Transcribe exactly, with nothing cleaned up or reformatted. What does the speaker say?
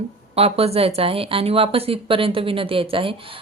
वापस जायचं आहे आणि वापस इथपर्यंत विणत यायचं आहे.